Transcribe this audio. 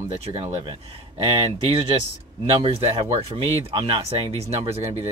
That you're going to live in. And these are just numbers that have worked for me. I'm not saying these numbers are going to be the